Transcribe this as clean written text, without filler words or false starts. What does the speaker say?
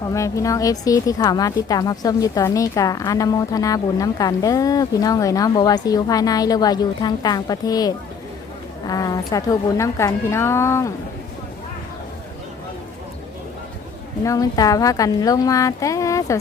พ่อแม่พี่น้อง FC ที่เข้ามาติดตามรับชมอยู่ตอนนี้ก็อนุโมทนาบุญนำกันเด้อพี่น้องเอ๋ยเนาะ บ่ว่าสิอยู่ภายในหรือว่าอยู่ทางต่างประเทศ สาธุบุญนำกันพี่น้อง พี่น้องมินตาพากันลงมาแต่